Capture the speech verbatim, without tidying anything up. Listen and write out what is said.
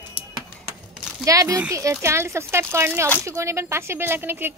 যারা বিউটি চ্যানেলটি সাবস্ক্রাইব করেননি অবশ্যই করে নেবেন, পাশে বেল আইকনে ক্লিক।